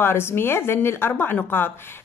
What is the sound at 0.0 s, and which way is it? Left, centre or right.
A woman's voice, left.